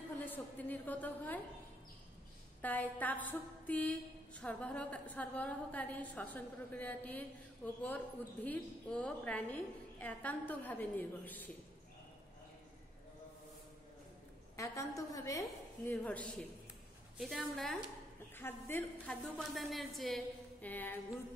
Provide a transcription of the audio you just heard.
ফলে শক্তি নির্গত হয়। তাই তাপ শক্তি সরবরাহকারী শ্বসন প্রক্রিয়াটির উপর উদ্ভিদ ও প্রাণী একান্তভাবে নির্ভরশীল, একান্তভাবে নির্ভরশীল। এটা আমরা খাদ্য উপাদানের যে গুরুত্ব।